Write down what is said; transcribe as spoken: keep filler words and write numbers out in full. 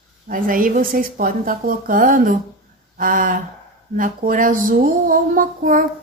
Mas aí vocês podem tá colocando a, na cor azul ou uma cor.